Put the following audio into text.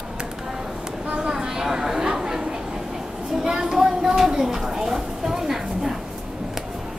ママ、シナモンロールなんだよ。そうなんだ。